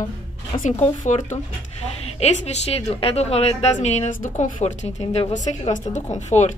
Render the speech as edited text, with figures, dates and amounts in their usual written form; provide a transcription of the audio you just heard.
Assim, conforto. Esse vestido é do rolê das meninas do conforto, entendeu? Você que gosta do conforto.